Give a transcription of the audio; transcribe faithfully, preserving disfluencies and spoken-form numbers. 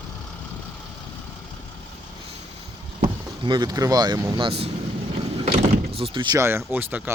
Ми відкриваємо, у нас зустрічає ось така.